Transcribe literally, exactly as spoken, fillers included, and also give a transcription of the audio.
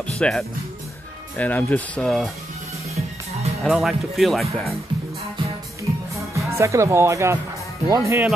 Upset, and I'm just, uh, I don't like to feel like that. Second of all, I got one hand.